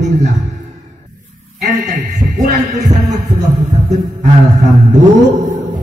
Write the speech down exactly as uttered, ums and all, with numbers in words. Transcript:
Alhamdulillah. Enteng syukuran tulisan mah sudah ucapkeun alhamdulillah.